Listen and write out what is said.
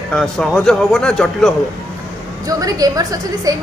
ସହଜ ହବ ନା ଜଟିଳ ହବ? ଯେଉଁମାନେ ଗେମର୍ସ ଅଛନ୍ତି ସେଇ।